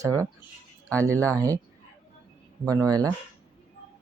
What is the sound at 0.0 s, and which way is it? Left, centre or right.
Speech, centre.